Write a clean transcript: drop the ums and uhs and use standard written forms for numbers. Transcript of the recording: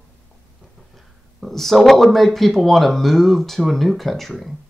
So what would make people want to move to a new country?